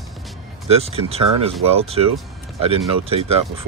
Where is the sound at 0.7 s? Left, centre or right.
Centre.